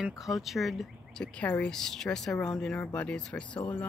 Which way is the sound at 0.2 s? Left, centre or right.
Centre.